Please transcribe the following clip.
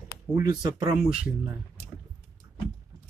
Улица Промышленная.